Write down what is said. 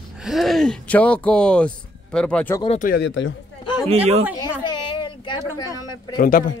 Chocos. Pero para Choco no estoy a dieta yo. Ni yo. Ese es el carro que no me presta. Pregunta, pues.